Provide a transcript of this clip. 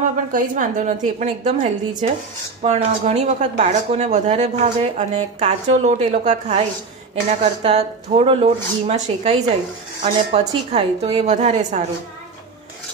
પણ કંઈ જ વાંધો નથી, એ પણ એકદમ હેલ્ધી છે. પણ ઘણી વખત બાળકોને વધારે ભાવે અને કાચો લોટ એ લોકો ખાય એના કરતાં થોડો લોટ ઘીમાં શેકાઈ જાય અને પછી ખાય તો એ વધારે સારું.